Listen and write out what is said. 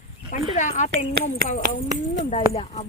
പണ്ട് ആ തെങ്ങും ഒന്നും ഉണ്ടാവില്ല.